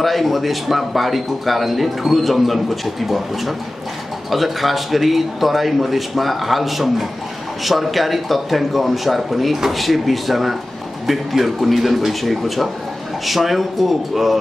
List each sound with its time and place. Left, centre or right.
0.0 s a man's voice: centre